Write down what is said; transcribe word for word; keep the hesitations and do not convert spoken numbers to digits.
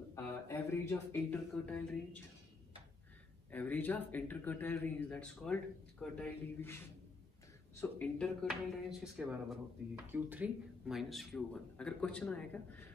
Average of interquartile range, average of interquartile range, that's called quartile deviation. So interquartile range किसके बराबर होती है? Q three minus Q one. अगर question आएगा।